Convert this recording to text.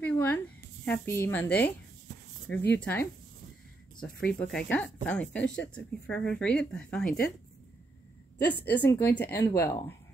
Everyone, happy Monday. Review time. It's a free book I got. Finally finished it. Took me forever to read it, but I finally did. This Isn't Going to End Well.